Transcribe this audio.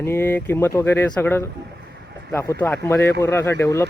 आणि किंमत वगैरे सगळं दाखवतो. आतमध्ये पूर्ण असं डेव्हलप.